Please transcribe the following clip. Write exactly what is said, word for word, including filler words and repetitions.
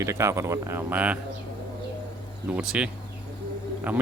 ได้ก้าวกระโดดเอามา ดูดสิ